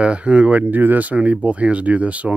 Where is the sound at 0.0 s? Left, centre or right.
Right.